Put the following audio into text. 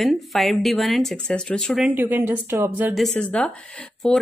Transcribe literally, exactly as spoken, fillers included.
five d one and six s two. Student, you can just observe this is the four.